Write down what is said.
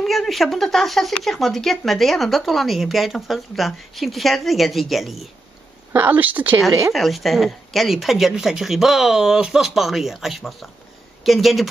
Gelmiş ya, bunda daha sesi çıkmadı, gitmedi. Yanımda dolanıyor. Bir aydan fazla da. Şimdi dışarıda da geziyor geliyor. Ha, alıştı çevreye. Alıştı alıştı. Geliyor pencerenin üstüne çıkıyor. Bas bas bağırıyor açmazsam. Kendi kendi.